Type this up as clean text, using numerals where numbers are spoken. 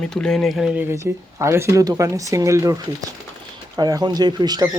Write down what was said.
আমি তুলে এনে এখানে রেখেছি। আগে ছিল দোকানে single door fridge, আর এখন যে ফ্রিজটা।